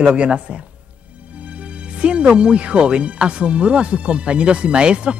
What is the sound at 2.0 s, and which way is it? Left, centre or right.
Speech, right.